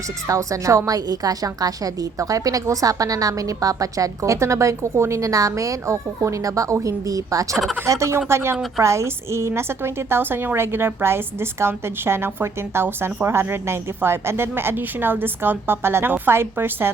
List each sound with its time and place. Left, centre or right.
0.3 s a woman's voice: right
7.9 s a woman's voice: right